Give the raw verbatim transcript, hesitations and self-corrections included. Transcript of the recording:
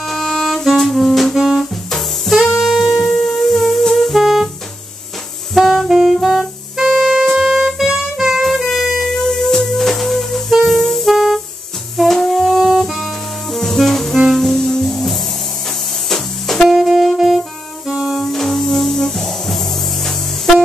(no speech)